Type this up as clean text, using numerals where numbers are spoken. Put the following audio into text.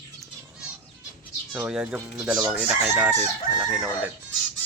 So yan yung dalawang inakay natin. Malaki na ulit.